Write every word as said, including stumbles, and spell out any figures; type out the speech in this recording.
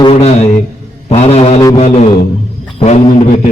కూడా ఈ para volleyball tournament పెట్టే.